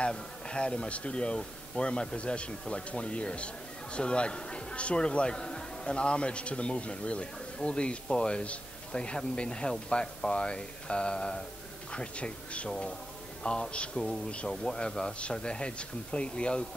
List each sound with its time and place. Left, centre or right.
0.0 s a man's voice: left